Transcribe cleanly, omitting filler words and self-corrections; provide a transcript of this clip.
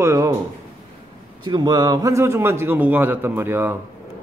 거예요. 지금 뭐야, 환서중만 지금 오고 가졌단 말이야.